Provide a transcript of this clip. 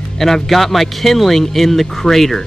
And I've got my kindling in the crater.